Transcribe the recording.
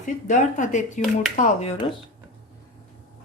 4 adet yumurta alıyoruz.